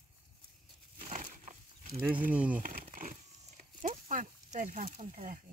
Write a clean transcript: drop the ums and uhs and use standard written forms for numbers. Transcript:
বেশি নিই নি। 5, 4, 5 খান।